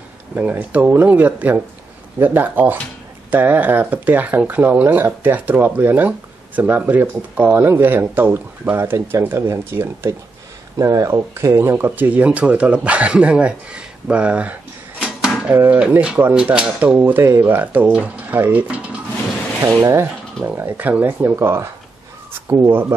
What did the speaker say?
ហ្នឹងហើយទូហ្នឹងវាដាក់អស់តែអាប្រទះខាងក្នុងហ្នឹងអាប្រទះទ្របវាហ្នឹងសម្រាប់រៀបឧបករណ៍ហ្នឹងវារាងតូចបាទតែអញ្ចឹងទៅវារាងជាបន្តិចហ្នឹងហើយ។ OK ខ្ញុំក៏ព្យាយាមធ្វើទៅលបានហ្នឹងហើយបាទ។ នេះគ្រាន់តែទូទេបាទទូហើយខាងណាហ្នឹងហើយខាងនេះខ្ញុំក៏ស្គួរ។